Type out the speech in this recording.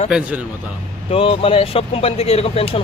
পেনশনের মতো। তো মানে সব কোম্পানি থেকে এরকম পেনশন।